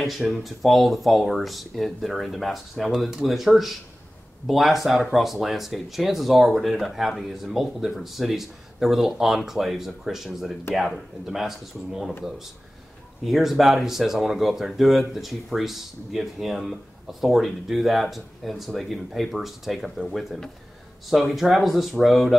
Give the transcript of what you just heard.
Sanctioned to follow the followers that are in Damascus. Now, when the church blasts out across the landscape, chances are what ended up happening is in multiple different cities, there were little enclaves of Christians that had gathered, and Damascus was one of those. He hears about it. He says, I want to go up there and do it. The chief priests give him authority to do that, and so they give him papers to take up there with him. So he travels this road.